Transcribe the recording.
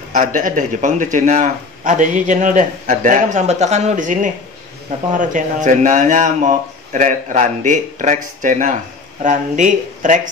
Ada, ada aja pang di channel. Ada aja channel dah. Ada. Saya kan sambatakan lu di sini. Napa ngaran channel? Channelnya mau Randi Tracks Channel. Randi Tracks.